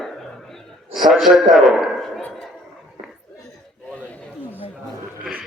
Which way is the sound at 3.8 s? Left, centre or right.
Left.